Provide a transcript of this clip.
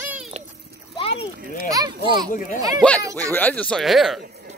Daddy. Yeah. Oh, look at that. What? Wait, wait, I just saw your hair.